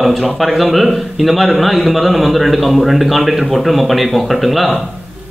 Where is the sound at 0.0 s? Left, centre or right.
Centre.